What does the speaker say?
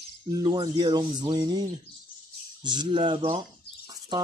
اللوان ديالهم زوينين، جلابه. قفطان.